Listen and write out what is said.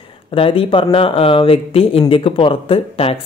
അതായത് ഈ പറഞ്ഞ വ്യക്തി ഇന്ത്യക്ക് പുറത്ത് ടാക്സ്